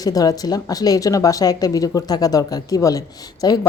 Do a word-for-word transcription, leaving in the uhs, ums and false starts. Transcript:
ধরাচ্ছিলাম। আসলে এর জন্য বাসায় একটা ভিডিও থাকা দরকার, কি বলেন? যাই হোক।